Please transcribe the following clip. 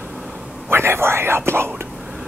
Whenever I upload.